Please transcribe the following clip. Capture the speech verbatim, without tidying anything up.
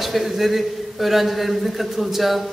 Ve üzeri öğrencilerimizin katılacağı.